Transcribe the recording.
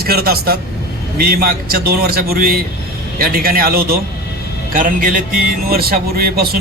करत असतात. मी मागच्या 2 वर्षापूर्वी या ठिकाणी आलो होतो, कारण गेले 3 वर्षापूर्वीपासून.